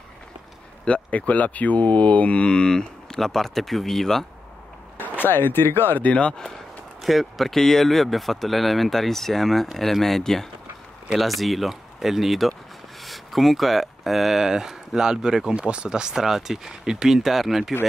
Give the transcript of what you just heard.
È quella più, la parte più viva. Sai, ti ricordi, no? Perché io e lui abbiamo fatto le elementari insieme, e le medie, e l'asilo, e il nido. Comunque l'albero è composto da strati, il più interno è il più vecchio.